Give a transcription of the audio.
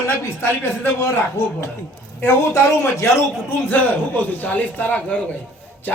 45 પૈસે તો રાખવું પડે. એવું તારું મજિયારું કુટુંબ છે. હું કહું છું, 40 તારા ઘર હોય.